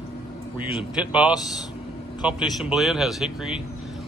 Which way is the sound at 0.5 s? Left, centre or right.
Centre.